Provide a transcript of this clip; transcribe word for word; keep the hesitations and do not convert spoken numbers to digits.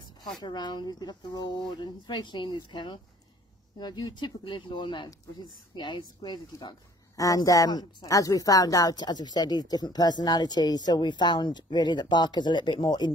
To potter around, he's been up the road, and he's very clean, his kennel. You know, you typical little old man, but he's, yeah, he's a great little dog. And um, as we found out, as we've said, he's different personalities, so we found really that Barker's a little bit more